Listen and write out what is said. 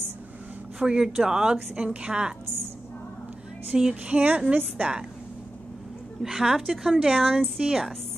For your dogs and cats. So you can't miss that. You have to come down and see us.